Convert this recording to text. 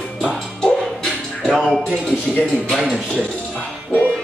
No pinky, she get me brain and shit.